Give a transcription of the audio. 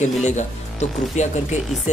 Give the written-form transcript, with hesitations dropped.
मिलेगा। तो कृपया करके इसे।